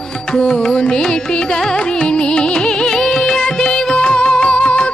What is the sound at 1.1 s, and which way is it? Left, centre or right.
Carnatic music, left.